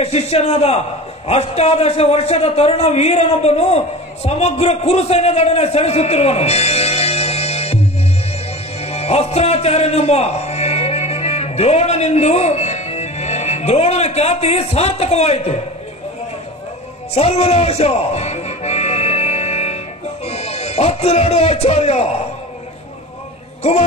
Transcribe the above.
ಶಿಷ್ಯನಾದ 18 ವರ್ಷದ ತರುಣ ವೀರನೊಬ್ಬನು ಸಮಗ್ರ ಕುರುಸೈನ್ಯದೊಡನೆ ಸೆಣಸುತ್ತಿರುವನು. ಅಸ್ತ್ರಾಚಾರ್ಯನೆಂಬ ದ್ರೋಣನೆಂದು ದ್ರೋಣನ ಖ್ಯಾತಿ ಸಾರ್ಥಕವಾಯಿತು. ಸರ್ವನಾಶ. ಹತ್ತು ಆಚಾರ್ಯ. ಕುಮಾರ.